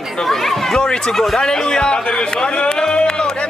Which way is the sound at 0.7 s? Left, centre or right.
Left.